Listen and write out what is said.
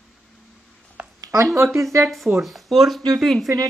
And what is that force? Force due to infinite.